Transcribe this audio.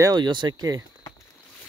Yo sé que.